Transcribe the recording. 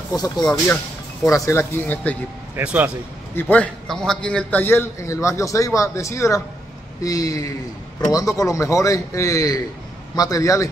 Cosas todavía por hacer aquí en este Jeep. Eso es así. Y pues, estamos aquí en el taller, en el barrio Ceiba de Cidra, y probando con los mejores materiales.